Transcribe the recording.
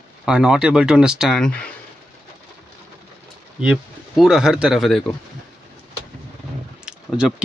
I not able to understand. ये पूरा हर तरफ है देखो, जबकि।